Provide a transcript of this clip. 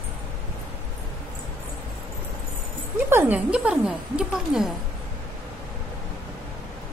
இங்க பாருங்க, இங்க பாருங்க, இங்க பாருங்க.